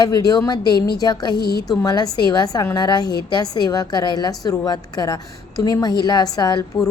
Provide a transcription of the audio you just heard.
या व्हिडिओमध्ये मी ज्या काही तुम्हाला सेवा सांगणार आहे त्या सेवा करायला सुरुवात करा. तुम्ही महिला असाल, पुरुष.